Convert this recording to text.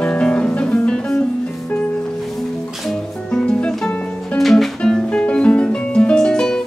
(no speech)